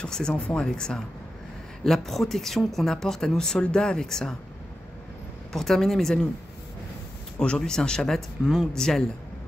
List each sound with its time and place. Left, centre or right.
0.0 s speech: centre
5.5 s speech: centre
7.3 s speech: centre
8.4 s speech: centre
8.7 s speech: centre